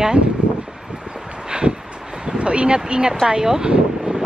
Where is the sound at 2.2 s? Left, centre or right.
Right.